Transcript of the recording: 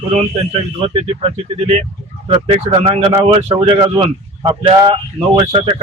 करून त्यांच्या विद्वत्तेची प्रचिती दिली. प्रत्यक्ष रणांगणावर शौर्य गाजवून आपल्या 9 वर्षाच्या.